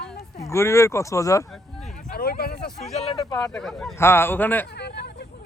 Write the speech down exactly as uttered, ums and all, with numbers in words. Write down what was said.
গরিবের কক্সবাজার। আর ওই পাশে সুইজারল্যান্ডের পাহাড় দেখা যায়। হ্যাঁ, ওখানে।